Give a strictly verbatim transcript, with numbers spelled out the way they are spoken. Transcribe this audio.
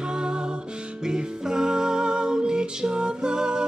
How we found each other.